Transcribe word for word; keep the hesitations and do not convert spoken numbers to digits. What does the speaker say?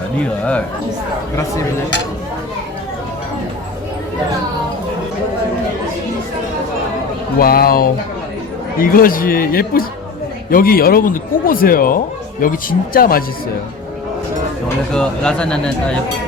Real. Grazie mille. Wow. 이거지. 예쁘. 여기 여러분들 꼭 오세요. 여기 진짜 맛있어요. 원래 그 라자냐는.